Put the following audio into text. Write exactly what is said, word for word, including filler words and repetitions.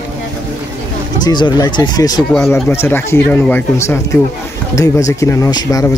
चिजहरूलाई चाहिँ फेसबुक वालहरूमा चाहिँ राखिरहनु भएको हुन्छ। त्यो दुई बजे किन नहोस्, बाह्र बजे।